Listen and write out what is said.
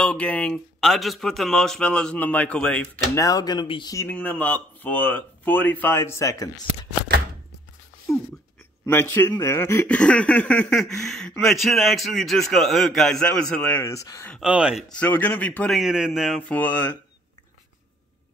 Gang, I just put the marshmallows in the microwave, and now we're going to be heating them up for 45 seconds. Ooh, my chin there. My chin actually just got hurt, guys. That was hilarious. Alright, so we're going to be putting it in there for